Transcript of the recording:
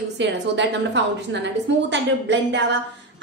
Use ചെയ്യണം. So that നമ്മുടെ foundation നന്നായിട്ട് സ്മൂത്ത് ആയിട്ട് ബ്ലെൻഡ് ആവാ.